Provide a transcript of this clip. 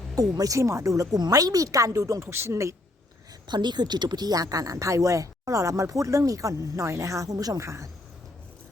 กูไม่ใช่หมอดูและกูไม่มีการดูดวงทุกชนิด เพราะนี่คือจิตวิทยาการอ่านไพ่เว้ยเรามาพูดเรื่องนี้ก่อนหน่อยนะคะคุณผู้ชมค่ะ